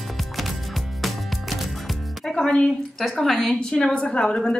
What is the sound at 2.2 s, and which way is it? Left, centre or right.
Speech, centre.